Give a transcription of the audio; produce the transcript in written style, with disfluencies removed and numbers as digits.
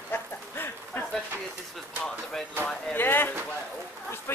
Especially as this was part of the red light area as well. He's